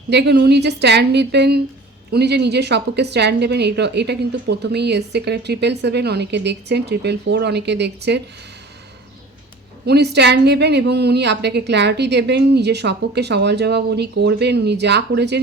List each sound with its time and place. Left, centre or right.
0.1 s a woman's voice: right
9.8 s a woman's voice: right